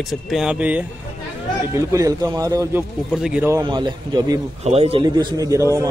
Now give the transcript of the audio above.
देख सकते हैं यहाँ पे ये बिल्कुल ही हल्का माल है और जो ऊपर से गिरा हुआ माल है, जो अभी हवाई चली थी उसमें गिरा हुआ माल।